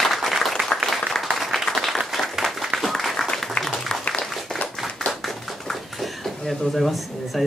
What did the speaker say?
ありがとうございます。